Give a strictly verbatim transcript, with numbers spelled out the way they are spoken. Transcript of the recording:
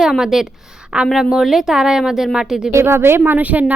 আমাদের, আমরা মরলে তারাই আমাদের মাটি দিবে। এভাবে মানুষের।